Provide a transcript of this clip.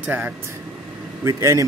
Contact with any.